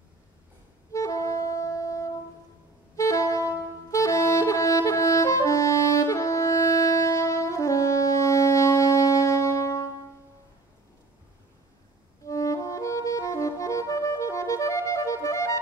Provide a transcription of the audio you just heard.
(no speech)